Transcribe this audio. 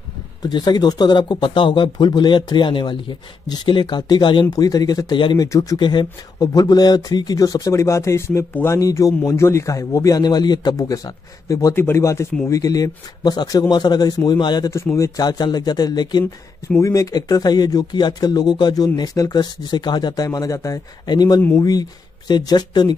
तो जैसा कि दोस्तों अगर आपको पता होगा, भूल भुलैया 3 आने वाली है, जिसके लिए कार्तिक आर्यन पूरी तरीके से तैयारी में जुट चुके हैं। और भूल भुलैया 3 की जो सबसे बड़ी बात है, इसमें पुरानी जो मोंजोलिका है वो भी आने वाली है तब्बू के साथ। तो बहुत ही बड़ी बात है इस मूवी के लिए। बस अक्षय कुमार सर अगर इस मूवी में आ जाते तो इस मूवी में चार चांद लग जाते हैं। लेकिन इस मूवी में एक एक्ट्रेस आई है जो कि आजकल लोगों का जो नेशनल क्रश जिसे कहा जाता है, माना जाता है, एनिमल मूवी से जस्ट।